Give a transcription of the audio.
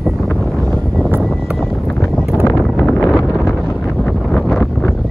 (no speech)